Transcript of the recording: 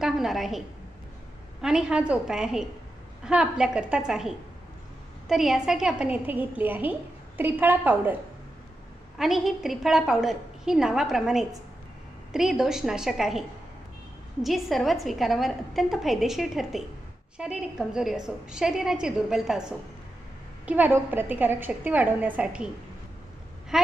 होणार आहे आणि हा जो उपाय आहे हा आपल्याकरताच आहे. तर यासाठी आपण येथे घेतली आहे त्रिफळा पावडर आणि ही त्रिफळा पावडर ही नावाप्रमाणेच त्रिदोषनाशक आहे, जी सर्वच विकारावर अत्यंत फायदेशीर ठरते. शारीरिक कमजोरी असो, शरीराची दुर्बलता असो किंवा रोगप्रतिकारक शक्ती वाढवण्यासाठी. हा